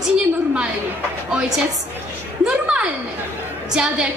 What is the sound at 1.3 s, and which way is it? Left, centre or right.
Speech, centre.